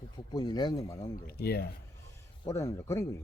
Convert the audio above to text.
북분이 내는 많았는데 예. 올해는 이제 그런 건.